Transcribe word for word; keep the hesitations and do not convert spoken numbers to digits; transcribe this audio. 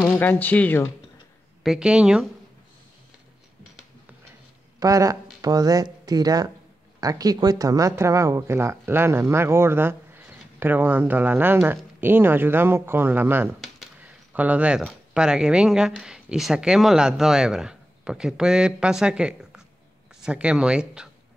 Un ganchillo pequeño para poder tirar. Aquí cuesta más trabajo porque la lana es más gorda, pero cuando la lana, y nos ayudamos con la mano, con los dedos, para que venga y saquemos las dos hebras, porque puede pasar que saquemos esto.